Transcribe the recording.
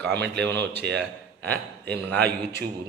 కామెంట్లు ఏమైనా వచ్చాయా? ఏం నా యూట్యూబ్.